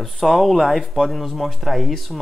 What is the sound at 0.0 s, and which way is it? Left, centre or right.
Speech, centre.